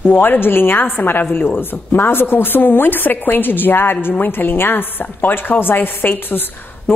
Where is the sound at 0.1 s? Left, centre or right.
Left.